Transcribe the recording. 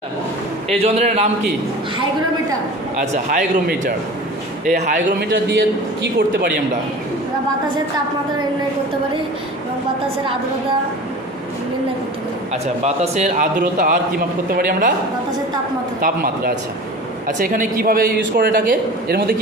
এই যন্ত্রের নাম কি? হাইগ্রোমিটার। আচ্ছা, হাইগ্রোমিটার। এই হাইগ্রোমিটার দিয়ে কি করতে পারি আমরা? আমরা বাতাসের তাপমাত্রা নির্ণয় করতে পারি এবং বাতাসের আর্দ্রতা নির্ণয় করতে পারি। আচ্ছা, বাতাসের আর্দ্রতা আর কি মাপ করতে পারি আমরা? বাতাসের তাপমাত্রা। তাপমাত্রা। আচ্ছা আচ্ছা, এখানে কিভাবে ইউজ করে এটাকে? এর মধ্যে কি?